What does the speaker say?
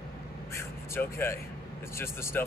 It's okay. It's just the stuff.